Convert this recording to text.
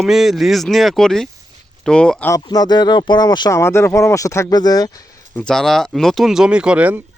জমি লিজ নিয়ে করি। তো আপনাদেরও পরামর্শ, আমাদেরও পরামর্শ থাকবে যে যারা নতুন জমি করেন।